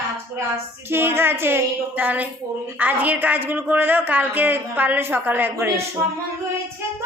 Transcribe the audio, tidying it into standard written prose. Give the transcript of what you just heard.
কাজ করে আসছি। ঠিক আছে, তাহলে আজকের কাজগুলো করে দাও, কালকে পারলে সকালে একবার এসো। সম্বন্ধ হয়েছে।